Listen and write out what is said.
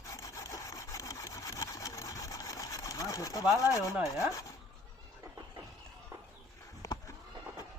মাছ তো ভালো হয় নয়, হ্যাঁ।